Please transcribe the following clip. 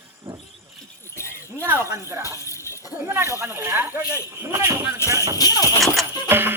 இங்க நான் உட்காந்துக்கிறேன், இங்க நான் உட்காந்துக்கிறேன், இங்க நான் உட்காந்துக்கிறேன், இங்க நான் உட்காந்துக்கிறேன்.